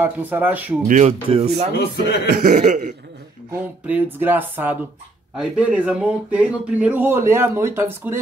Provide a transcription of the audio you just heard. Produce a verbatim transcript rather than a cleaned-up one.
Um Sarachu. Meu Deus. Eu fui lá no centro, comprei o desgraçado. Aí beleza, montei no primeiro rolê à noite, tava escurecendo.